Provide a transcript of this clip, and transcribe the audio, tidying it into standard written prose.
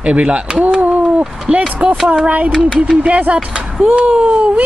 It'd be like, ooh, let's go for a ride into the desert. Ooh.